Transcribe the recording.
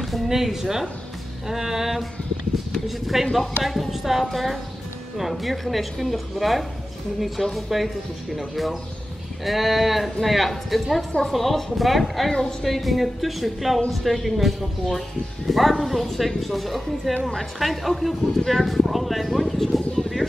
Genezen. Er zit geen wachttijd op, staat er. Nou, diergeneeskundig gebruik. Ik moet niet zelf opeten, of misschien ook wel. Nou ja, het wordt voor van alles gebruikt. Uierontstekingen, tussen klauwontstekingen, nooit van gehoord. Baarmoederontsteking zal ze ook niet hebben. Maar het schijnt ook heel goed te werken voor allerlei wondjes of om de